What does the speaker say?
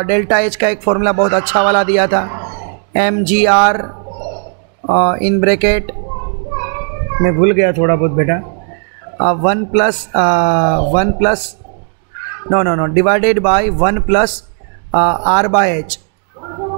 Delta H का एक formula बहुत अच्छा वाला दिया था, MGR in bracket, मैं भूल गया थोड़ा बहुत बेटा, 1 plus 1 plus, no, divided by 1 plus R by H।